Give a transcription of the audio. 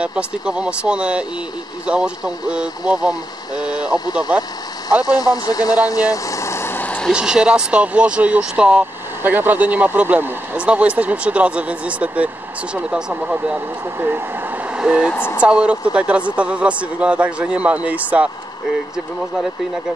Plastikową osłonę i założyć tą gumową obudowę. Ale powiem Wam, że generalnie jeśli się raz to włoży już, to tak naprawdę nie ma problemu. Znowu jesteśmy przy drodze, więc niestety słyszymy tam samochody, ale niestety cały ruch tutaj tranzytowy w Rosji wygląda tak, że nie ma miejsca, gdzie by można lepiej nagrać.